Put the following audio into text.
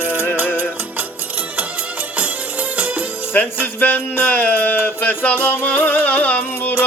Sensiz ben nefes alamam.